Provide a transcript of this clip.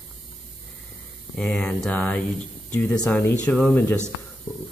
And you do this on each of them and just